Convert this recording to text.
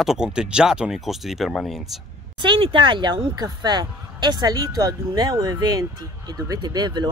Conteggiato nei costi di permanenza. Se in Italia un caffè è salito ad 1,20 euro e dovete bervelo.